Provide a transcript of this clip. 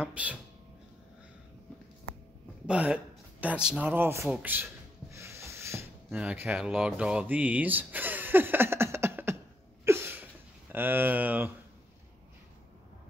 But that's not all, folks. Now I cataloged all these. Oh.